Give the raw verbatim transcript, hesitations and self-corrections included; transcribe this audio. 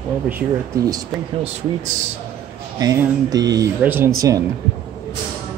We're over here at the Spring Hill Suites and the Residence Inn.